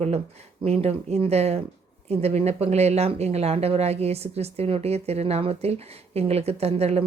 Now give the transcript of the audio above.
கொள்ளும். மீண்டும் இந்த விண்ணப்பங்களை எல்லாம் எங்கள் ஆண்டவராகிய இயேசு கிறிஸ்துவினுடைய திருநாமத்தில் எங்களுக்கு தந்தருளும்.